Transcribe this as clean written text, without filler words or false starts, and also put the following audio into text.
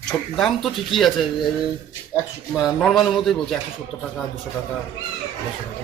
দাম তো ঠিকই আছে, 100 নর্মালের মধ্যেই বলছি, 170 টাকা, 200 টাকা, 150 টাকা।